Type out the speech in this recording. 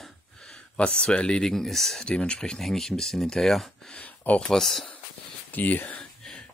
Was zu erledigen ist. Dementsprechend hänge ich ein bisschen hinterher. Auch was die